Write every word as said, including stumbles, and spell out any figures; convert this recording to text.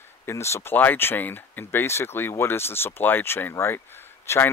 In the supply chain, and basically what is the supply chain, right? China.